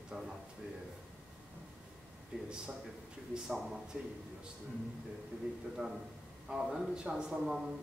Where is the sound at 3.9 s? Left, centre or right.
Centre.